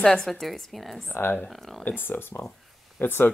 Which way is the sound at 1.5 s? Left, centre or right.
Centre.